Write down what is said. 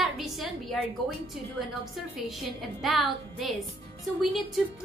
That reason, we are going to do an observation about this. So we need to